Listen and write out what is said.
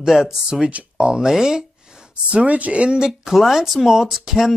That switch only. Switch in the client mode can